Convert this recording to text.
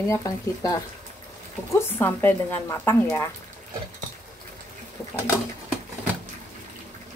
Ini akan kita kukus sampai dengan matang ya. Tutup lagi.